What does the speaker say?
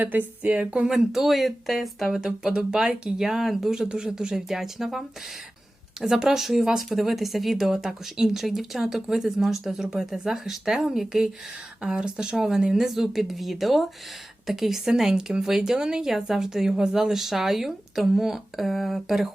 Дивитесь, коментуєте, ставите вподобайки. Я дуже-дуже-дуже вдячна вам. Запрошую вас подивитися відео також інших дівчаток. Ви це зможете зробити за хештегом, який розташований внизу під відео. Такий синеньким виділений, я завжди його залишаю, тому переходьте.